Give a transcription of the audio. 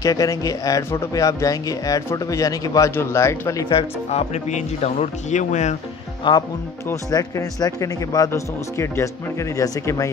क्या करेंगे, add photo पे आप जाएंगे। ऐड फोटो पे जाने के बाद जो लाइट वाले इफेक्ट्स आपने PNG download किए हुए हैं आप उनको सेलेक्ट करें। सेलेक्ट करने के बाद दोस्तों उसकी एडजस्टमेंट करें, जैसे कि मैं।